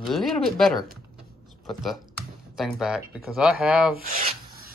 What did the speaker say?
A little bit better. Let's put the thing back because I have